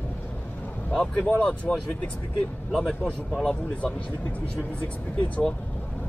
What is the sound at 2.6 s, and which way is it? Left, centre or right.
Speech, centre.